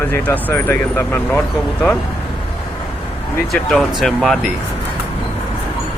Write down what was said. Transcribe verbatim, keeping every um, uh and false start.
যেটা আছে ওইটা কিন্তু আপনার নর কবুতর, নিচেরটা হচ্ছে মাদি।